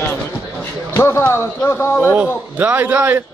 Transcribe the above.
Terughalen, terughalen. Oh, draaien, draaien.